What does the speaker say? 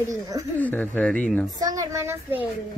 Seferino. Son hermanos del...